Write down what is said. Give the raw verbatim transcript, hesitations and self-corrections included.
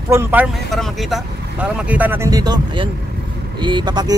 Prawn farm eh, para makita, para makita natin dito. Ayan. Ipapakita.